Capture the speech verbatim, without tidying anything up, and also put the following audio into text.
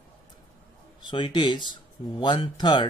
So it is one third.